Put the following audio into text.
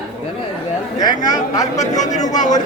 തേങ്ങ 41 രൂപ ഒരു.